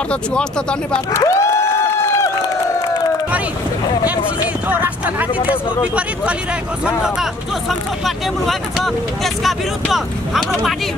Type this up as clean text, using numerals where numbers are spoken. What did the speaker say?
गर्दछु। हस्त, धन्यवाद। एमसीसी जो राष्ट्रघाती देशको विपरीत चलिरहेको सम्झौता जो संसदमा टेबल भएको छ त्यसका विरुद्ध हाम्रो पार्टी।